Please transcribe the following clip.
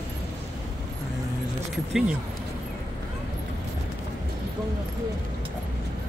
And let's continue.